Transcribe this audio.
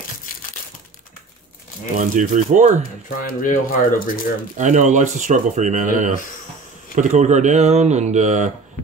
1, 2, 3, 4. I'm trying real hard over here. I know, life's a struggle for you, man. I know. Put the code card down and.